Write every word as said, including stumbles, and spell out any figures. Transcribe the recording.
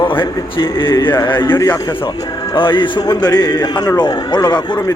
햇빛이 예, 열이 약해서 어, 이 수분들이 하늘로 올라가 구름이.